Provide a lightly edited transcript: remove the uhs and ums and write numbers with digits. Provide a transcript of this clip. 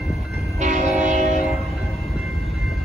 (no speech)